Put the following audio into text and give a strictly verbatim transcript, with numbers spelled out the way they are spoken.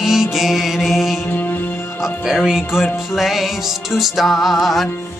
Beginning, a very good place to start.